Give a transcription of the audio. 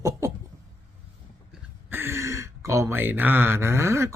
ก็ไม่น่านะ